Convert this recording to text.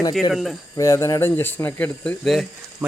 വേദനയുടെ ഇഞ്ചക്ഷനൊക്കെ എടുത്ത് ഇതേ.